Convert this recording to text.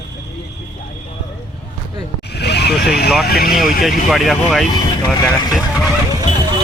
তো সেই লর্ড ক্যানিংয়ে ঐতিহাসিক বাড়ি দেখো গাইস, তোমাদের দেখাচ্ছে।